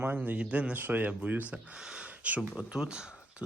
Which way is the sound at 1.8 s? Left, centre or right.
Centre.